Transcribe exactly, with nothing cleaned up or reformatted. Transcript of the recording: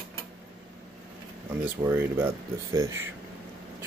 I'm just worried about the fish.